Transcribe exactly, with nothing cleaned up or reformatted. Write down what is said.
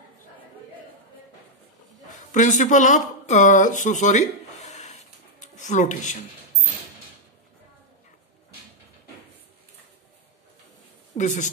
Principle of, uh, so sorry, flotation. This is.